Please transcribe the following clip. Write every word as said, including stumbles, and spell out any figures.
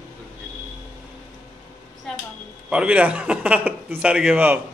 Sir পারবো। পারবি না? তুষার গেভ আপ।